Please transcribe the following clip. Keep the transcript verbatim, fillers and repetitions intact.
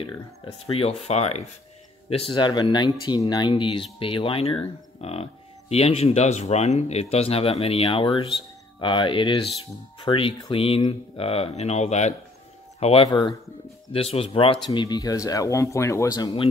A three oh five. This is out of a nineteen nineties Bayliner. Uh, the engine does run. It doesn't have that many hours. Uh, it is pretty clean uh, and all that. However, this was brought to me because at one point it wasn't wind.